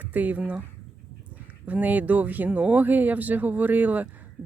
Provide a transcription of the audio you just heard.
Активно. В неї довгі ноги, я вже говорила.